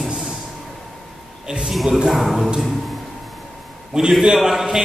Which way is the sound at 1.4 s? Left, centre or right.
Centre.